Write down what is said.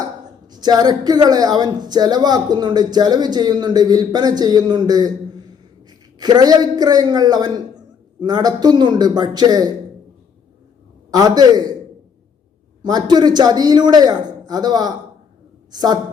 ചരക്കുകളെ അവൻ ചെലവാക്കുന്നുണ്ട്, ചെലവ് ചെയ്യുന്നുണ്ട്, വിൽപ്പന ചെയ്യുന്നുണ്ട്, ക്രയവിക്രയങ്ങൾ അവൻ നടത്തുന്നുണ്ട്. പക്ഷേ അത് മറ്റൊരു ചതിയിലൂടെയാണ്, അഥവാ.